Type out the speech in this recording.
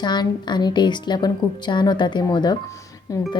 छान आणि टेस्टला पण खूप छान होतात हे मोदक. तर.